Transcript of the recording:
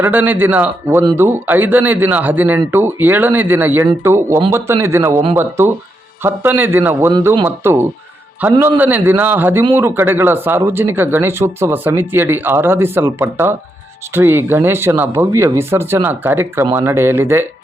ಎರಡನೇ ದಿನ 1, ಐದನೇ ದಿನ 18, ಏಳನೇ ದಿನ 8, ಒಂಬತ್ತನೇ ದಿನ 9, 10ನೇ ದಿನ 1 ಮತ್ತು 11ನೇ ದಿನ 13 ಕಡೆಗಳ ಸಾರ್ವಜನಿಕ ಗಣೇಶೋತ್ಸವ ಸಮಿತಿಯಡಿ ಆರಾಧಿಸಲ್ಪಟ್ಟ ಶ್ರೀ ಗಣೇಶನ ಭವ್ಯ ವಿಸರ್ಜನಾ ಕಾರ್ಯಕ್ರಮ ನಡೆಯಲಿದೆ.